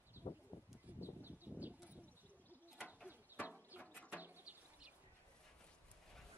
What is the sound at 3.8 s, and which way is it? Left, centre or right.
Bird, centre.